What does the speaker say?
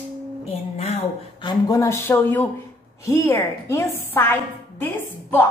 And now I'm gonna show you here inside this box.